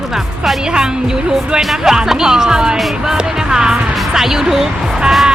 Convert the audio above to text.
คือแบบ สวัสดีทาง YouTube ด้วยนะคะ สวัสดีชาวยูทูบเบอร์ด้วยนะคะ สาย YouTube ค่ะ